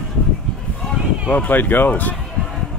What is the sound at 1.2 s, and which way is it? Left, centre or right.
Speech, left.